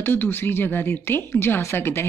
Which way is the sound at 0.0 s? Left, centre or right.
Left.